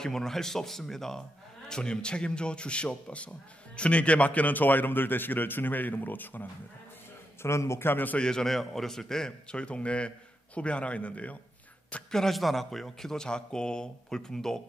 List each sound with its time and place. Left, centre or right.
0.0 s a man's voice: centre; by 6.5 s left
7.4 s a man's voice: left
7.9 s a man's voice: left
8.2 s a man's voice: centre
12.1 s a man's voice: centre